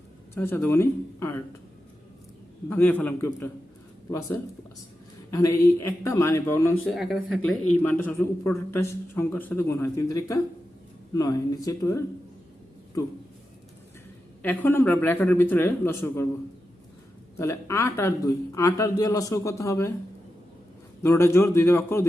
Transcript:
4 4 দুগুণি 8, ভাঙিয়ে ফেলাম কিউবটা, প্লাসের প্লাস। এখন এই একটা মানে ভগ্নাংশের আকারে থাকলে এই মানটা সবসময় উপরেরটা সংখ্যার সাথে গুণ হয়। তিন তিরিকা 9, নিচে টু এর টু। এখন আমরা ব্র্যাকেটের ভিতরে লসাগু করব। তাহলে 8 আর 2, 8 আর 2 এর লসাগু কত হবে? দুটোটা জোড়, দুই দিয়ে ভাগ করো।